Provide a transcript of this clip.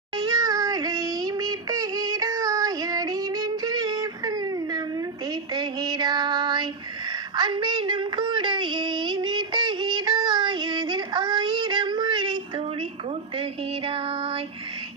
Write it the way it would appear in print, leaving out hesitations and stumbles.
யாழை மீட்டுகிறாய், அடி நெஞ்சில் வண்ணம் தீட்டுகிறாய். அன்பெனும் கூடையை நீட்டுகிறாய், அதில் ஆயிரம் மழை துளி கூட்டுகிறாய்.